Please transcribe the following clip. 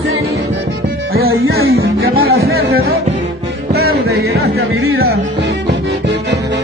Ay, ay, ay, qué mala suerte, ¿no? Tarde llegaste a mi vida.